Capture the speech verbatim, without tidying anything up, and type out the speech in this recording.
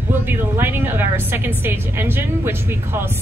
Will be the lighting of our second stage engine, which we call.